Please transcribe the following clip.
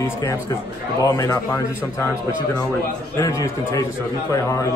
These camps, because the ball may not find you sometimes, but you can always, energy is contagious. So if you play hard,